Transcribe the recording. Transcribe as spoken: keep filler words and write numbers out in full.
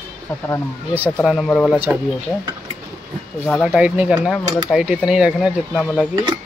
सत्रह नंबर। ये सत्रह नंबर वाला चाबी होता है। तो ज़्यादा टाइट नहीं करना है, मतलब टाइट इतना ही रखना है जितना मतलब कि।